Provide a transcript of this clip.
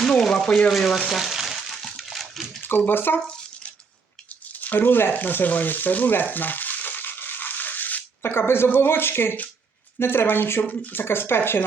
Нова появилася колбаса. Рулет називається, рулетна. Така без оболочки, не треба нічого, така спечена.